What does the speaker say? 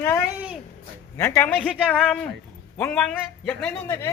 ไง งานการไม่คิดจะทำวังๆนะอยากในนู่นใน